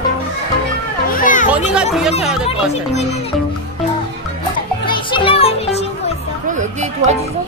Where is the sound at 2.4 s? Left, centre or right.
Left.